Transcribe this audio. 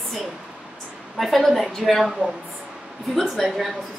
My fellow Nigerian moms, if you go to Nigerian hospital,